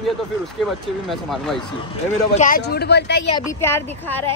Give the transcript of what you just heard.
तो फिर उसके बच्चे भी मैं संभालूंगा इसी। ये मेरा बच्चा। क्या झूठ बोलता है ये, अभी प्यार दिखा रहा है।